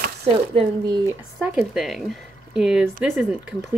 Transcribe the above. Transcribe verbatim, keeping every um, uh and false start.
So then the second thing is, this isn't complete.